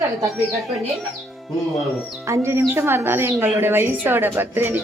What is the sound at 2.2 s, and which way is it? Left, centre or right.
Speech, right.